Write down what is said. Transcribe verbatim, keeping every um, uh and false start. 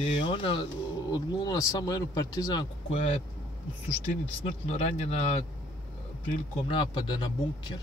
Je ona odglumila samo jednu partizanku koja je u suštini smrtno ranjena prilikom napada na bunker.